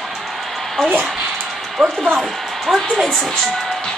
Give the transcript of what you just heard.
Oh yeah. Work the body. Work the midsection.